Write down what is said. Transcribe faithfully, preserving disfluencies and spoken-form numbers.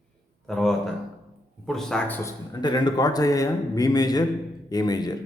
తర్వాత ఇప్పుడు సాక్స్ వస్తుంది. అంటే రెండు కార్డ్స్ అయ్యాయా, బి మేజర్, ఏ మేజర్.